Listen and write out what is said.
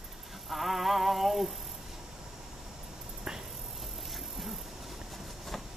Ow.